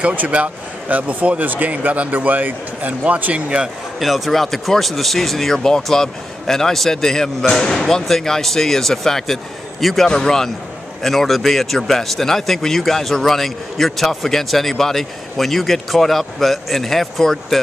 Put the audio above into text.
Coach about before this game got underway and watching, throughout the course of the season of your ball club. And I said to him, one thing I see is the fact that you got to run in order to be at your best. And I think when you guys are running, you're tough against anybody. When you get caught up in half-court